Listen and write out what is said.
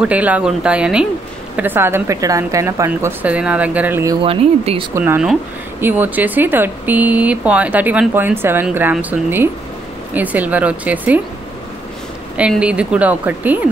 ఒకటేలాగా ఉంటాయని, ప్రసాదం పెట్టడానికైనా పనికొస్తుంది, నా దగ్గర లేవు అని తీసుకున్నాను. ఇవి వచ్చేసి 31.7 గ్రామ్స్ ఉంది ఈ సిల్వర్ వచ్చేసి. అండ్ ఇది కూడా ఒకటి.